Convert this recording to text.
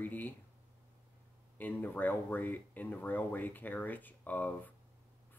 In the railway carriage of.